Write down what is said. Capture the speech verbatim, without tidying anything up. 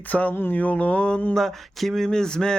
Şeytan yolunda, kimimiz.